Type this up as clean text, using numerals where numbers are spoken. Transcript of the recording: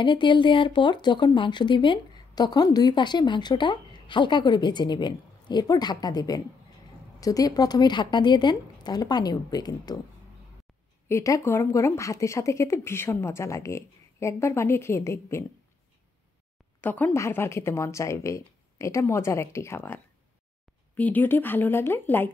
প্যানে তেল দেওয়ার পর যখন মাংস দিবেন তখন দুই পাশে মাংসটা হালকা করে ভেজে নেবেন, এরপর ঢাকনা দিবেন। যদি প্রথমে ঢাকনা দিয়ে দেন তাহলে পানি উঠবে কিন্তু। এটা গরম গরম ভাতের সাথে খেতে ভীষণ মজা লাগে, একবার বানিয়ে খেয়ে দেখবেন, তখন বারবার খেতে মন চাইবে। এটা মজার একটি খাবার। ভিডিওটি ভালো লাগলে লাইক।